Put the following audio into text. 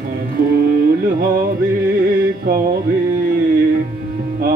পাগল হবে কবে?